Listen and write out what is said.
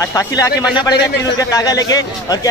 आज फांसी लगा के मरना पड़ेगा 3 रुपया तागा लेके। और क्या।